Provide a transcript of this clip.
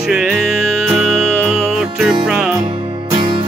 Shelter from.